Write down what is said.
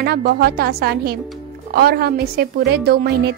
बहुत आसान है और हम इसे पूरे 2 महीने।